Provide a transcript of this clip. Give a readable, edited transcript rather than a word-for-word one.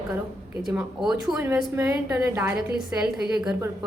કરો કે જેમાં ઓછું ઇન્વેસ્ટમેન્ટ અને ડાયરેક્ટલી સેલ થઈ જાય ઘર પર.